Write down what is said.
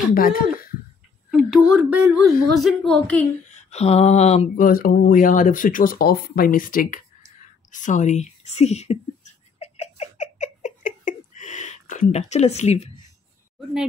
Bad. Doorbell wasn't working. Because, oh yeah, the switch was off by mistake. Sorry. See. Kunda, chalo sleep. Good night.